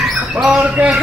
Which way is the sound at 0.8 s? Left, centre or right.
Right.